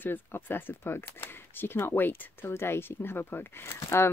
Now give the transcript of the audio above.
Is obsessed with pugs. She cannot wait till the day she can have a pug.